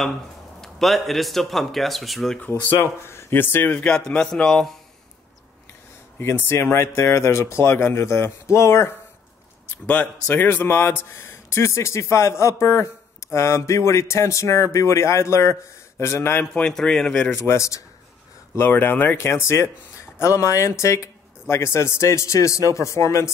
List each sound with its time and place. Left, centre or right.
0.6 s speech: centre
2.6 s speech: left
3.7 s a man's voice: centre
6.1 s a man's voice: left
9.8 s a man's voice: left
16.5 s a man's voice: centre
17.5 s a man's voice: left
18.6 s a man's voice: left